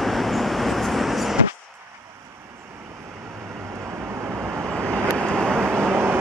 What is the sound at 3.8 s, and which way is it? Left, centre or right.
Vehicle, right.